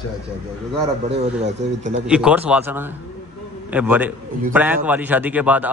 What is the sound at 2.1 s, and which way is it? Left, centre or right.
A man's voice, centre.